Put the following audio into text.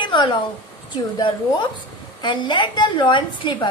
Along, chew the ropes and let the lion slip.